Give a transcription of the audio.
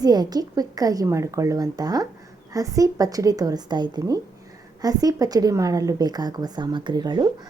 ಈಸಿಯಾಗಿ ಕ್ವಿಕ್ಕಾಗಿ ಮಾಡಿಕೊಳ್ಳುವಂತಹ ಹಸಿ ಪಚಡಿ ತೋರಿಸ್ತಾ ಇದ್ದೀನಿ. ಹಸಿ ಪಚಡಿ ಮಾಡಲು ಬೇಕಾಗುವ ಸಾಮಗ್ರಿಗಳು.